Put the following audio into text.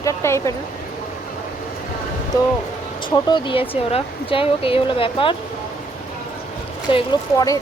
টাইপের, তো ছোট দিয়েছে ওরা। যাই হোক, এই হলো ব্যাপার। তো এগুলো পরে।